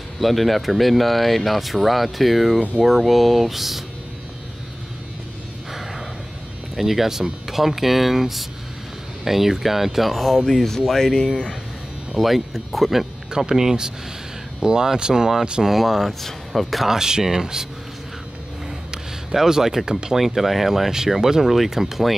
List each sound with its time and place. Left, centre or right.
0.2 s speech: centre
5.7 s a sound: centre
6.8 s speech: centre
10.1 s speech: centre
11.1 s speech: left
12.2 s speech: centre
13.5 s speech: right
15.8 s speech: centre
16.8 s speech: centre
19.3 s speech: centre
20.2 s speech: centre